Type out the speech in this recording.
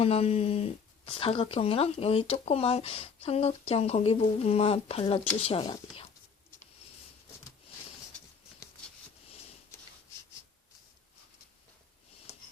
사각형이랑 여기 조그만 삼각형 거기 부분만 발라주셔야 돼요.